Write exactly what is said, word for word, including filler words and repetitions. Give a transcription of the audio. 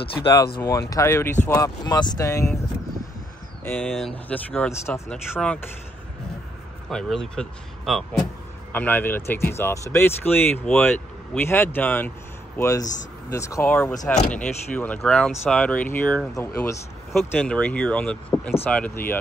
The two thousand one Coyote Swap Mustang, and disregard the stuff in the trunk. I really put, oh, well, I'm not even gonna take these off. So basically what we had done was this car was having an issue on the ground side right here. It was hooked into right here on the inside of the uh,